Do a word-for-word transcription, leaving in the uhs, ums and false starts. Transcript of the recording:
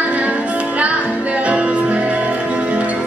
Grande.